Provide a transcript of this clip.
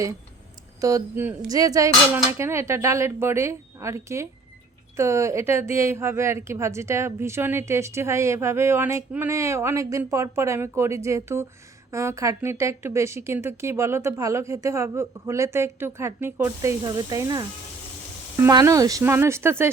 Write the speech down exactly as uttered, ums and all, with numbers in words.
তো যে যাই বলো না কেন, এটা ডালের বড়ি আর কি, তো এটা দিয়েই হবে আর কি। ভাজিটা ভীষণই টেস্টি হয়। এভাবে অনেক মানে অনেক দিন পর পর আমি করি, যেহেতু খাটনিটা একটু বেশি, কিন্তু কি বলো তো, ভালো খেতে হবে হলে তো একটু খাটনি করতেই হবে, তাই না? মানুষ মানুষ তো।